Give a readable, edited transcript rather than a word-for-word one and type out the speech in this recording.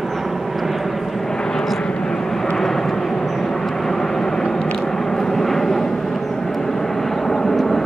(no speech)